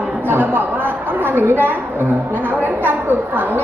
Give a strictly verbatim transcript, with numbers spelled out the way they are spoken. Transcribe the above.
แต่เราบอกว่าต้องทำอย่างนี้นะ อ่าฮะ นะคะเพราะฉะนั้นการปลูกฝัง